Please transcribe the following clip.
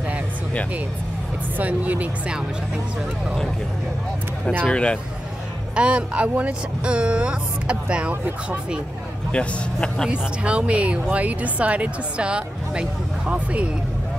There, it's not the kids. It's its own unique sound, which I think is really cool. Thank you. Let's hear that. I wanted to ask about your coffee. Yes. Please tell me why you decided to start making coffee.